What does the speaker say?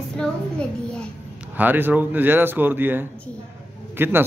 रऊफ ने दिया है। हारिस रऊफ ने ज़्यादा स्कोर दिया है? जी। कितना?